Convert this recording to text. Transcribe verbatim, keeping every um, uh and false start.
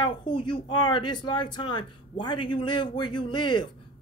Out who you are this lifetime. Why do you live where you live?